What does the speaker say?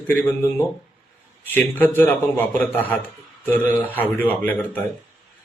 शेतकरी बंधूंनो, शेणखत जर आपण वापरत आहात तर हा व्हिडिओ आपल्याकरता आहे.